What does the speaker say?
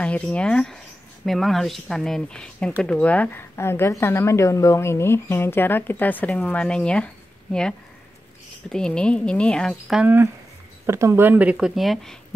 Akhirnya memang harus dipanen. Yang kedua, agar tanaman daun bawang ini dengan cara kita sering memanennya ya, seperti ini akan pertumbuhan berikutnya.